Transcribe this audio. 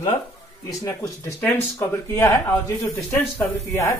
मतलब इसने कुछ डिस्टेंस कवर किया है और ये जो डिस्टेंस कवर किया है।